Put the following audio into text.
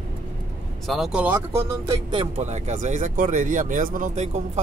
Só não coloca quando não tem tempo, né? Que às vezes é correria mesmo, não tem como fazer.